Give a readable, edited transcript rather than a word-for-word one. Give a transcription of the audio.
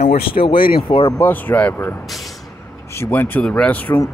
And we're still waiting for our bus driver. She went to the restroom.